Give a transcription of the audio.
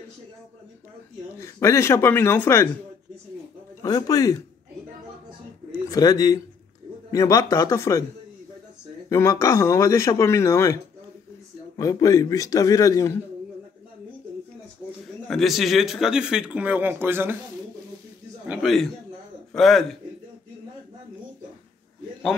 Vai deixar pra mim não, Fred. Olha pra aí. Fred. Minha batata, Fred. Meu macarrão, vai deixar pra mim não, é. Olha pra aí, o bicho tá viradinho. Mas desse jeito fica difícil comer alguma coisa, né? Olha pra aí. Fred.